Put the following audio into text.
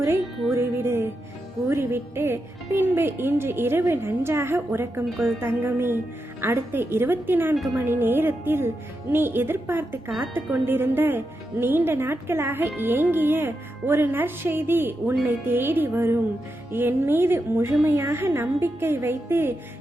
முறை கூறிவிடு. கூறிவிட்டு பின்பு இன்று இரவு நன்றாக உறக்கம் கொள் தங்கமே. அடுத்த 24 மணி நேரத்தில் நீ எதிர்பார்த்து காத்து கொண்டிருந்த நீண்ட நாட்களாக ஏங்கிய ஒரு நற்செய்தி உன்னை தேடி வரும். என் மீது முழுமையாக நம்பிக்கை வைத்து.